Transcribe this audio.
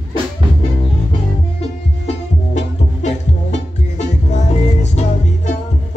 Cuando me toque dejar esta vida.